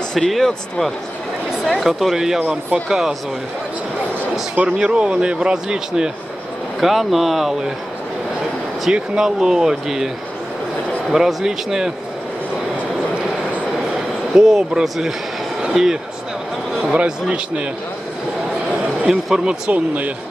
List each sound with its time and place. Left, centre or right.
0.3 s speech: centre
1.7 s speech: centre
4.6 s speech: centre
6.8 s speech: centre
8.9 s speech: centre
14.3 s speech: centre
16.8 s a man's voice: right
19.0 s speech: centre
19.7 s speech: right